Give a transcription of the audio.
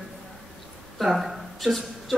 Tak, przez